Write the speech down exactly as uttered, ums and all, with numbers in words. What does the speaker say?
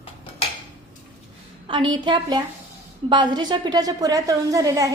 आणि इथे आपल्या बाजरीच्या पिठाच्या पुऱ्या तळून झालेल्या आहेत.